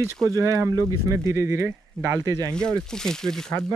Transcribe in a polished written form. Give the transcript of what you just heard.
बीज को जो है हम लोग इसमें धीरे धीरे डालते जाएंगे और इसको केंचुए की खाद।